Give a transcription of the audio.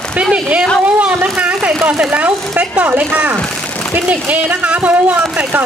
Phoenix A power warm นะคะ ใส่เกราะเสร็จแล้วเซ็ตเกราะเลยค่ะ Phoenix A นะคะ power warm ใส่เกราะ